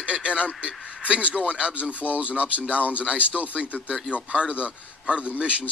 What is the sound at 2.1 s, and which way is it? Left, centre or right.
A man's voice, right.